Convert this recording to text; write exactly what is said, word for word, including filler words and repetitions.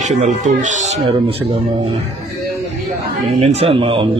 Additional tools, meron na sila mga yung minsan mga online.